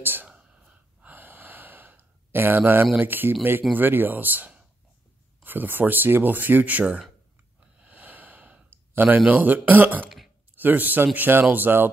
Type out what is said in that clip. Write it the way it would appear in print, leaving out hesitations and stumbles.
And I'm going to keep making videos for the foreseeable future. And I know that there's some channels out